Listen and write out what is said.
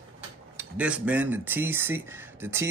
This been the